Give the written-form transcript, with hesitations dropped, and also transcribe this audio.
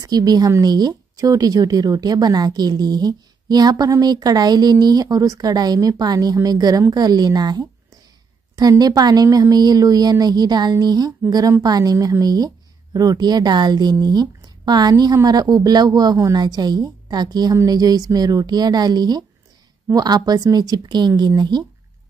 इसकी भी हमने ये छोटी छोटी रोटियां बना के ली है। यहाँ पर हमें एक कढ़ाई लेनी है और उस कढ़ाई में पानी हमें गर्म कर लेना है। ठंडे पानी में हमें ये लोइयाँ नहीं डालनी है, गर्म पानी में हमें ये रोटियाँ डाल देनी है। पानी हमारा उबला हुआ होना चाहिए ताकि हमने जो इसमें रोटियाँ डाली है वो आपस में चिपकेंगी नहीं।